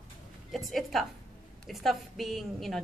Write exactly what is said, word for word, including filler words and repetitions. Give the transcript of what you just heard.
It's it's tough. It's tough being, you know,